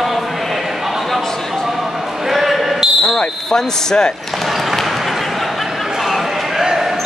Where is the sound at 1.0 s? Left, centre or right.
Centre.